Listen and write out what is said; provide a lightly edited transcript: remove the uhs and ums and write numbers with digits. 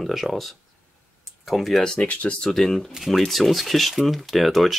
Anders aus. Kommen wir als nächstes zu den Munitionskisten der deutschen.